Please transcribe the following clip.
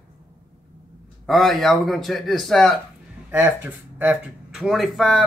All right, y'all, we're gonna check this out. After 25